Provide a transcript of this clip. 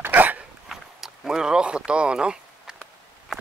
Muy rojo todo, ¿no?